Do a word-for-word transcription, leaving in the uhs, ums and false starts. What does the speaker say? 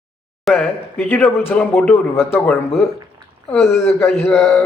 இப்போ வெஜிடபிள்ஸ் எல்லாம் போட்டு ஒரு வத்த குழம்பு, அது கையில்.